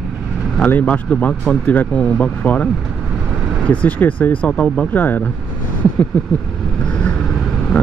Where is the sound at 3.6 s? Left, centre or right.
Centre.